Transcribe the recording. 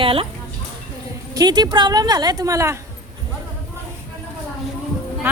याला किती प्रॉब्लेम झालाय तुम्हाला?